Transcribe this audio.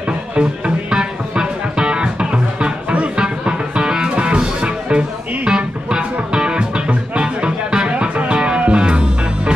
(no speech)